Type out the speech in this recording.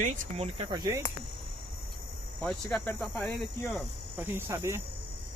Gente, se comunicar com a gente, pode chegar perto do aparelho aqui, ó, pra gente saber.